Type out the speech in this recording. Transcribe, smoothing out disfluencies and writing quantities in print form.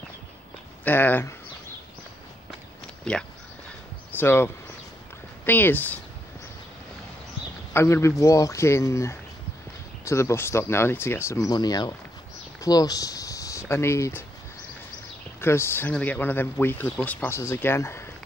Yeah. So, thing is, I'm going to be walking to the bus stop now. I need to get some money out. Plus, I need, because I'm going to get one of them weekly bus passes again.